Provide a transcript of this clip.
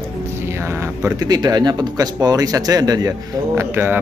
Siap. Berarti tidak hanya petugas Polri saja ya, Dan ya. Betul. Ada